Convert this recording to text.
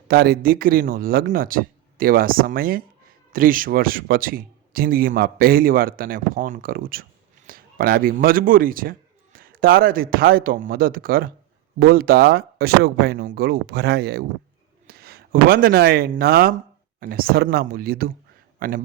તારી દીકરીનું લગ્ન છે તેવા સમયે 30 વર્ષ પછી જિંદગીમાં પહેલી વાર તને ફોન કરું છું, પણ આવી મજબૂરી છે. તારાથી થાય તો મદદ કર. બોલતા અશોકભાઈનું ગળું ભરાઈ આવ્યું. વંદનાએ નામ અને સરનામું લીધું અને.